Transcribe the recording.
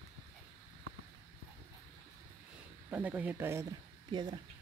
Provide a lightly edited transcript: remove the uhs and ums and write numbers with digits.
¿Dónde cogí piedra? Piedra.